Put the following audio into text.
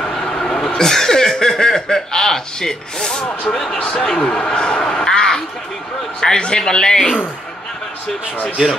Ah, shit. Oh, tremendous save. Ah! I just hit my leg. Try to get him.